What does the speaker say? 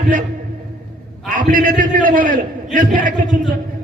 आपले नेतेच नाही बोलायला. एसपी ऐकतो तुमचं.